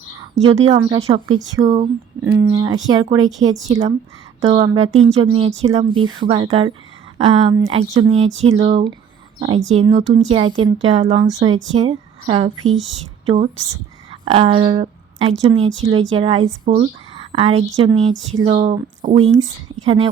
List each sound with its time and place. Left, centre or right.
0.4 s speech: right
1.7 s speech: centre
9.8 s speech: centre
11.2 s a woman's voice: centre